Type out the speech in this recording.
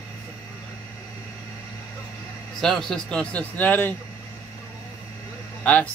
San Francisco and Cincinnati. I